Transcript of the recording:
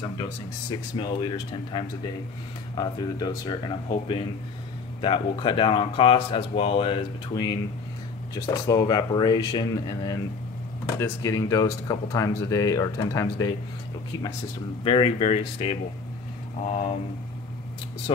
I'm dosing 6 milliliters 10 times a day through the doser, and I'm hoping that will cut down on cost, as well as between just the slow evaporation and then this getting dosed a couple times a day or 10 times a day, it'll keep my system very, very stable. So.